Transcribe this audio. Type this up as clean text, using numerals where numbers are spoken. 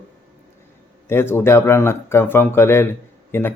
तेच उद्या आपल्याला कन्फर्म कळेल की नक्की.